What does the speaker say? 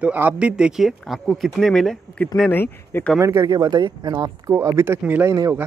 तो आप भी देखिए आपको कितने मिले कितने नहीं, ये कमेंट करके बताइए। एंड आपको अभी तक मिला ही नहीं होगा।